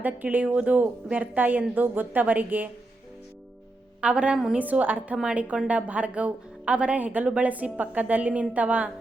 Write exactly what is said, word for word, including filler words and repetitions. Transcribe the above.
ವಾದಕ್ಕಿಳಿಯುವುದು ವ್ಯರ್ಥ ಎಂದು ಗೊತ್ತವರಿಗೆ. ಅವರ ಮುನಿಸು ಅರ್ಥ ಮಾಡಿಕೊಂಡ ಭಾರ್ಗವ್ ಅವರ ಹೆಗಲು ಬಳಸಿ ಪಕ್ಕದಲ್ಲಿ ನಿಂತವ.